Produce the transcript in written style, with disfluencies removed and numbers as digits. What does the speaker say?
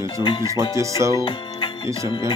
Reap what you sow.